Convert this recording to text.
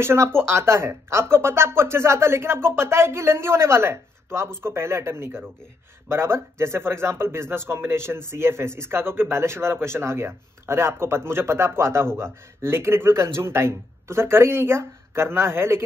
Question आपको आता है, आपको पता है आपको अच्छे से आता है, लेकिन आपको पता है कि लेंदी होने वाला है, तो आप उसको पहले अटेम्प्ट नहीं करोगे, बराबर। जैसे for example business combination CFS, इसका अगर कोई बैलेंस शीट वाला क्वेश्चन आ गया, अरे आपको पता, मुझे पता आपको आता होगा, लेकिन it will consume time, तो सर करें ही नहीं क्या, करना है लेकिन।